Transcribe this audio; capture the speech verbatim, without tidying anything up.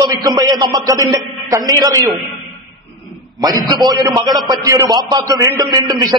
സംഭവിക്കുമ്പോഴേ നമുക്കതിന്റെ കണ്ണീരറിയൂ. മരിച്ചുപോയൊരു മകളെ പറ്റിയൊരു വാപ്പാക്ക് വീണ്ടും വീണ്ടും വിശ